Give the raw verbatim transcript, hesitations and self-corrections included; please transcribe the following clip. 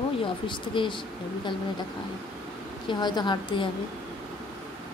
ওই অফিস থেকে এসে বিকালবেলা এটা খায়, সে হয়তো হাঁটতে যাবে।